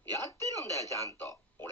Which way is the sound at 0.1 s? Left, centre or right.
Left.